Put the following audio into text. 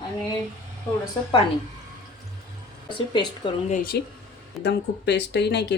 आणि थोडंसं पाणी, अशी पेस्ट करून घ्यायची. एकदम खूप पेस्टही नाही केली.